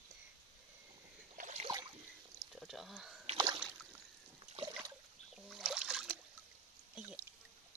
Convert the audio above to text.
找找哈。哇，哎呀。